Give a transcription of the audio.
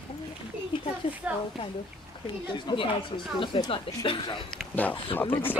He catches all kind of creatures, but not creatures. Nothing like this. No, nothing.